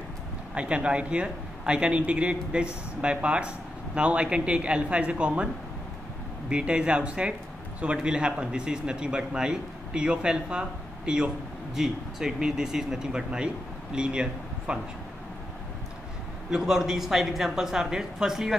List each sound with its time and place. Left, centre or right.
0.6 s speech: centre
6.5 s a man's voice: centre
16.4 s a man's voice: centre